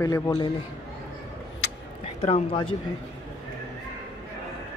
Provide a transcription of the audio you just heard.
पहले वो ले ले, एहतराम वाजिब है।